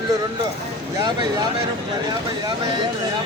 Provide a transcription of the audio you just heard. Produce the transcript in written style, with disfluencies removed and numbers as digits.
2 50, 50 రూపాయలు, 50, 55.